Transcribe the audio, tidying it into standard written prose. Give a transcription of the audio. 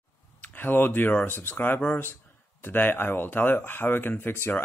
Hello dear subscribers, today I will tell you how you can fix your